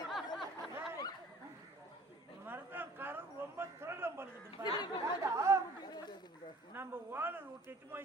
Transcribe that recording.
மருதக்காரன் ரொம்ப திருடம் பண்ணுதுப்பா. நம்ம ஓனர் விட்டுட்டு போய்.